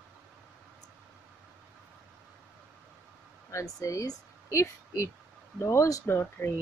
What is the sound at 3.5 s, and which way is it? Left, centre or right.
A woman's voice, left.